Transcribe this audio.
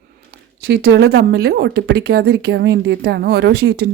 ഷീറ്റുകൾ തമ്മിൽ ഒട്ടിപ്പിടിക്കാതിരിക്കാൻ വേണ്ടിയിട്ടാണ് ഓരോ ഷീറ്റിന്റെ.